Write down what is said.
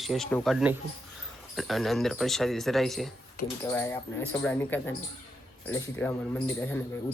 શેષનું કાઢી નાખ્યું અને અંદર પ્રસાદી સરાય છે. કેમ કે ભાઈ આપણે સબડા નીકળતા ને એટલે શીતળામાનું મંદિર છે ને ભાઈ.